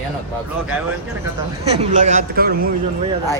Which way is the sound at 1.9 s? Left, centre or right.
Centre.